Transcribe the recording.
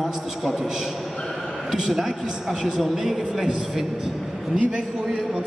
Naast de Scottish. Tussen haakjes, als je zo'n lege fles vindt, niet weggooien, want